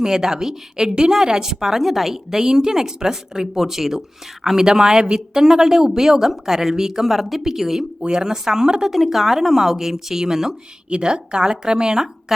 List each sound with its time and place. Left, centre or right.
0.0 s a woman's voice: centre
8.9 s a woman's voice: centre
10.8 s a woman's voice: right